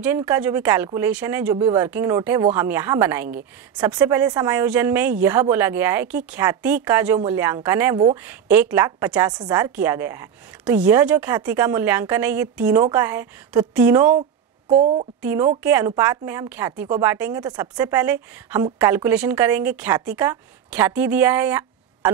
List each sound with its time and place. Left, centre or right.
0.0 s a woman's voice: centre
14.7 s a woman's voice: right
15.2 s a woman's voice: centre